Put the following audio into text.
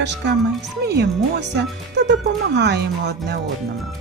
Іграшками, сміємося та допомагаємо одне одному.